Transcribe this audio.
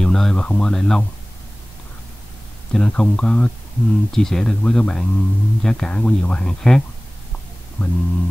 Nhiều nơi và không ở lại lâu, cho nên không có chia sẻ được với các bạn giá cả của nhiều mặt hàng khác. Mình.